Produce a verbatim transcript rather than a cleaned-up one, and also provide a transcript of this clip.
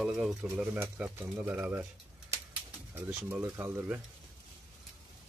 Balık avı turları Mert Kaptan'la beraber. Kardeşim balığı kaldır be.